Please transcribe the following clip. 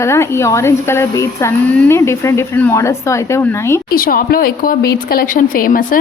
కదా, ఈ orange colour beads అన్ని different different models తో అయితే ఉన్నాయి. ఈ షాప్ లో ఎక్కువ beads collection famous.